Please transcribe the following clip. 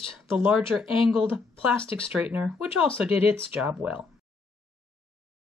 The larger angled plastic straightener, which also did its job well.